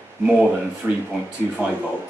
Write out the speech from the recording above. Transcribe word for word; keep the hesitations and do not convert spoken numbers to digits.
more than three point two five volts.